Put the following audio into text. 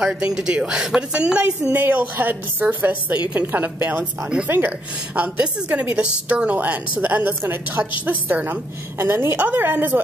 Hard thing to do, but it's a nice nail head surface that you can kind of balance on your finger. This is going to be the sternal end, so the end that's going to touch the sternum, and then the other end is what